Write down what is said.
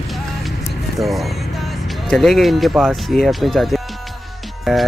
तो चले गए इनके पास, ये अपने चाचे।